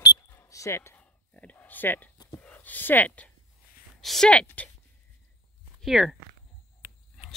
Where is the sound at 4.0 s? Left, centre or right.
Centre.